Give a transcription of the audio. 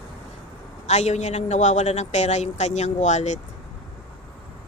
Ayaw niya nang nawawala ng pera yung kanyang wallet.